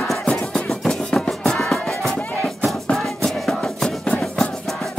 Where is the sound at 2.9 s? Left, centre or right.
Centre.